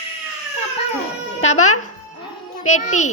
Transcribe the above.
தபால் பெட்டி.